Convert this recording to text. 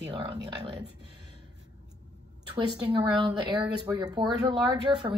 On the eyelids. Twisting around the areas where your pores are larger. For me,